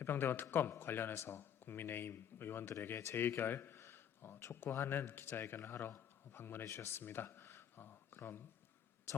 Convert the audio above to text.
해병대원 특검 관련해서 국민의힘 의원들에게 재의결 촉구하는 기자회견을 하러 방문해 주셨습니다. 그럼.